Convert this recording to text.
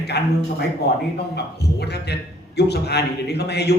การเมืองสมัยก่อนนี่ต้องแบบโอ้โหแทบจะยุบสภาหนีเดี๋ยวนี้เขาไม่ให้ยุบ